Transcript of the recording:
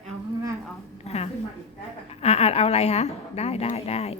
เอาข้างล่างเอา ค่ะ ขึ้นมาอีกได้ปะ อ่ะเอาอะไรคะได้ได้ได้